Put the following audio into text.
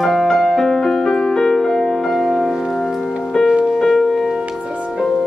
This way.